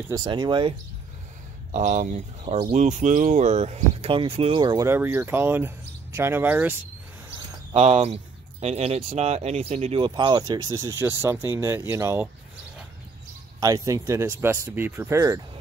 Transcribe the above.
This anyway, or Wu flu or Kung flu or whatever you're calling China virus. And it's not anything to do with politics. This is just something that, you know, I think that it's best to be prepared.